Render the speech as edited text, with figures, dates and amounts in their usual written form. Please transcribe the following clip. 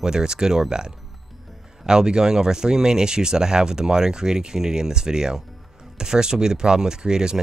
whether it's good or bad. I will be going over three main issues that I have with the modern creating community in this video. The first will be the problem with creators